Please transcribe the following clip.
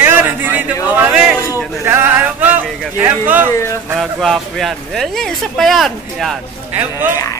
Ayun, nandito po kami. Ano po? Ayan po. Mga gwapo yan. Eh, isa pa yan. Yan. Ayan po.